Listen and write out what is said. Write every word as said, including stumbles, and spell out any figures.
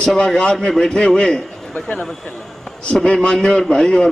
सभागार में बैठे हुए सभी मान्यवर भाई और।